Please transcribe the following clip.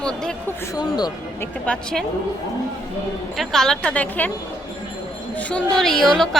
মধ্যে খুব সুন্দর দেখতে পাচ্ছেন। এটার কালারটা দেখেন, সুন্দর ইয়েলো।